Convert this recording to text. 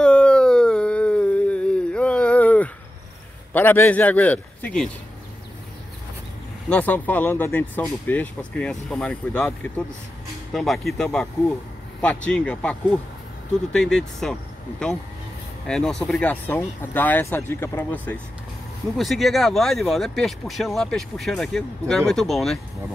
Parabéns, hein, Agüero? Seguinte, nós estamos falando da dentição do peixe, para as crianças tomarem cuidado, porque todos, tambaqui, tambacu, patinga, pacu, tudo tem dentição. Então, é nossa obrigação dar essa dica para vocês. Não conseguia gravar, Edivaldo, é peixe puxando lá, peixe puxando aqui. O lugar é muito bom, né?